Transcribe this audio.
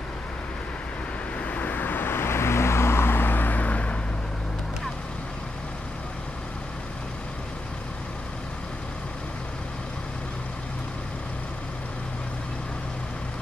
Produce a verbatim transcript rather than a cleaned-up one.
(no speech)